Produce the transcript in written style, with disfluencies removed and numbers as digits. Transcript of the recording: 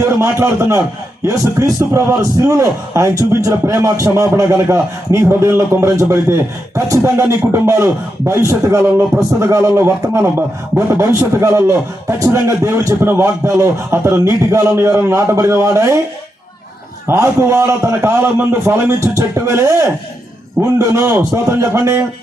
దేవుడు మాట్లాడుతున్నాడు. యేసు క్రీస్తు ప్రభువారు సిలువలో ఆయన చూపించిన ప్రేమ క్షమాపణ కనుక నీ హృదయంలో కుమ్మరించబడితే ఖచ్చితంగా నీ కుటుంబాలు భవిష్యత్తు కాలంలో, ప్రస్తుత కాలంలో, వర్తమాన భూత భవిష్యత్తు కాలంలో ఖచ్చితంగా దేవుడు చెప్పిన వాగ్దానాలు, అతను నీటి కాలంలో ఎవరైనా నాటబడిన వాడై ఆకువాడ తన కాలం ముందు ఫలమిచ్చు చెట్టు వలె ఉండును. స్తోత్రం చెప్పండి.